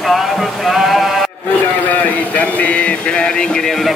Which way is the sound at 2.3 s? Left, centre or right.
Left.